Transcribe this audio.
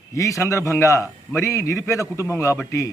ఈ సందర్భంగా మరీ నిరుపేద కుటుంబం కాబట్టి.